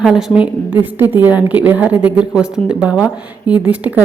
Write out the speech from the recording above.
మహాలక్ష్మి దిష్టి తీయడానికి విహారీ దగ్గరికి వస్తుంది. బావా, ఈ దిష్టి.